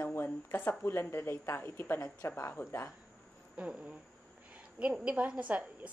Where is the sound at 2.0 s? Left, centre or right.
Left.